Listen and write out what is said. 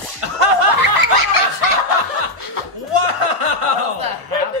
Wow!